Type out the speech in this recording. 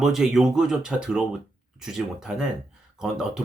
아버지의 요구조차 들어주지 못하는 어떤.